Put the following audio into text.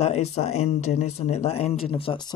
That is that ending, isn't it? That ending of that